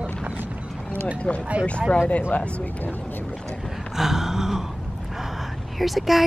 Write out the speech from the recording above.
I went to First Friday last weekend and they were there. Oh, here's a guy.